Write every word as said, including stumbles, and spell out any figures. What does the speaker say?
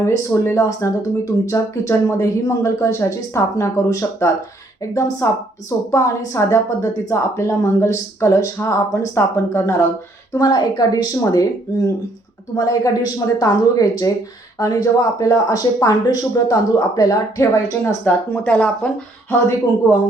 वेळेस सोललेला असणार तर तुम्ही तुमच्या किचनमध्येही मंगल कलशाची स्थापना करू शकतात. एकदम साप सोपा आणि साध्या पद्धतीचा आपल्याला मंगल कलश हा आपण स्थापन करणार आहोत. तुम्हाला एका डिशमध्ये तुम्हाला एका डिशमध्ये तांदूळ घ्यायचे आणि जेव्हा आपल्याला असे पांढरे शुभ्र तांदूळ आपल्याला ठेवायचे नसतात, मग त्याला आपण हळदी कुंकू वाहून.